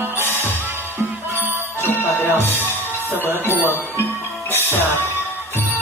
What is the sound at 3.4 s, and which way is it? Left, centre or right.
Bell, left.